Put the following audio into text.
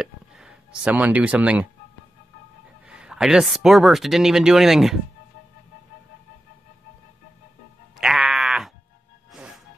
Someone do something. I did a Spore Burst, it didn't even do anything. Ah!